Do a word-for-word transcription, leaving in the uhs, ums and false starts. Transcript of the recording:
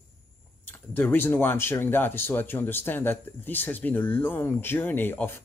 The reason why I'm sharing that is so that you understand that this has been a long journey of